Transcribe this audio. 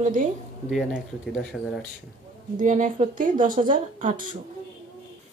বলে দিই। 2 আনা 1 রতি 10,800। 2 আনা 1 রত্তি 10,800।